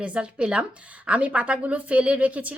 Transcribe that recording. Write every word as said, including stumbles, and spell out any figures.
Result পেলাম। আমি পাতাগুলো ফেলে রেখেছিলাম।